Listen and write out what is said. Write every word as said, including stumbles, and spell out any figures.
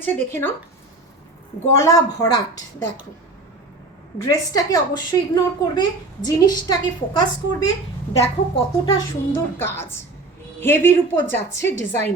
দেখে নাও, গলা ভরাট। দেখো, ড্রেসটাকে অবশ্যই ইগনোর করবে, জিনিসটাকে ফোকাস করবে। দেখো কতটা সুন্দর কাজ, হেভির উপর যাচ্ছে ডিজাইন।